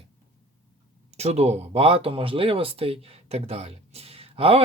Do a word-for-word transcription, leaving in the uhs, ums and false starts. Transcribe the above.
Чудово, багато можливостей і так далі. Але